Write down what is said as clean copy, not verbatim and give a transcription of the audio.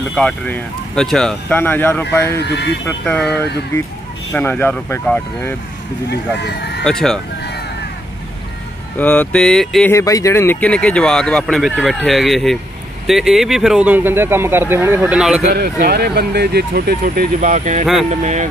काट रहे हैं। 3000 रुपए झुग्गी प्रति झुग्गी 3000 रुपए काट रहे हैं बिजली का बिल। ਅੱਛਾ, ਤੇ ਇਹ ਬਾਈ ਜਿਹੜੇ ਨਿੱਕੇ ਨਿੱਕੇ ਜਵਾਕ ਆਪਣੇ ਵਿੱਚ ਬੈਠੇ ਹੈਗੇ ਇਹ, ਤੇ ਇਹ ਵੀ ਫਿਰ ਉਦੋਂ ਕਹਿੰਦੇ ਕੰਮ ਕਰਦੇ ਹੋਣਗੇ ਤੁਹਾਡੇ ਨਾਲ? सर, सारे बंदे जो छोटे छोटे जवाक हैं, ठंड में।